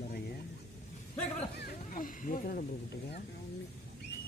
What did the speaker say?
நீ எத்தனை நம்பர் போட்டிருக்க?